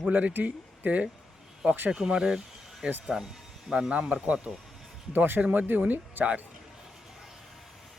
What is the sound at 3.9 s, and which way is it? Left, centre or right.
Speech, right.